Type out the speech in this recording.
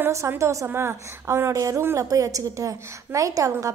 சந்தோஷமாக அவனுடைய ரூமில் போய் வச்சுக்கிட்டு நைட் அவங்க.